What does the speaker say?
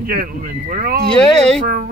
Gentlemen, we're all here for a